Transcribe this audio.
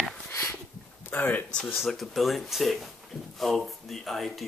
Alright, so this is like the brilliant take of the ID.